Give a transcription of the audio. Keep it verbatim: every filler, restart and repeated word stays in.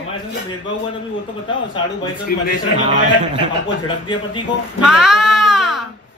हमारे संग जो भेदभाव हुआ था वो तो बताओ। साड़ू भाई का हमको झड़क दिया पति को। हाँ।